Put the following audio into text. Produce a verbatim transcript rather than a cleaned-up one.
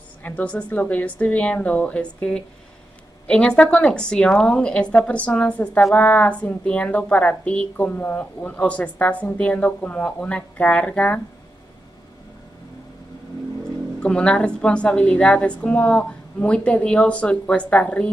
Entonces lo que yo estoy viendo es que en esta conexión, esta persona se estaba sintiendo para ti como, un, o se está sintiendo como una carga, como una responsabilidad. Es como muy tedioso y cuesta arriba.